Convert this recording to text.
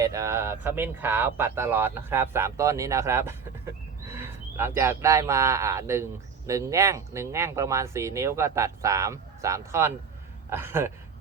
ขมิ้นขาวปัดตลอดนะครับสามต้นนี้นะครับ หลังจากได้มาหนึ่งแง่งหนึ่งแง่งประมาณ 4 นิ้วก็ตัด3ท่อน